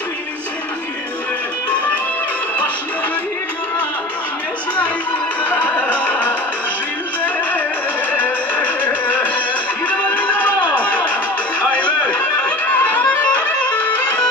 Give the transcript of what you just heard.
Idemo, idemo! Ajde!